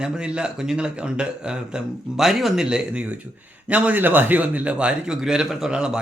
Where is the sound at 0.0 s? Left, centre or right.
Centre.